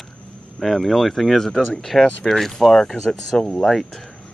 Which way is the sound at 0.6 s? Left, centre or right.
Centre.